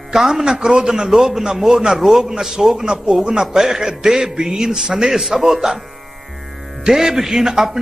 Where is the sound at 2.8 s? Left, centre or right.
Right.